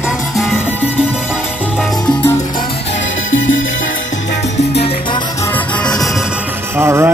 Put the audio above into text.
All right.